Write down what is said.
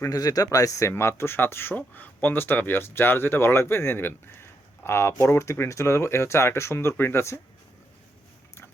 Print হচ্ছে এটা, price same, মাত্র 750 টাকা ভিউয়ার্স। যার যেটা ভালো লাগবে নিয়ে নেবেন। পরবর্তী প্রিন্ট চলে যাবো। এ হচ্ছে আরেকটা সুন্দর প্রিন্ট আছে।